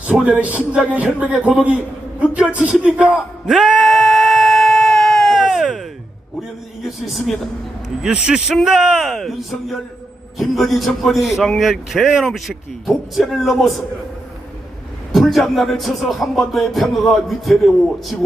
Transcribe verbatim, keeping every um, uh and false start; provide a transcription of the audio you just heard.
소년의 심장의 혈맥의 고동이 느껴지십니까? 네! 우리는 이길 수 있습니다. 이길 수 있습니다. 윤석열, 김건희 정권이 쌍년 개놈의 새끼. 독재를 넘어서 불장난을 쳐서 한반도의 평화가 위태로워지고.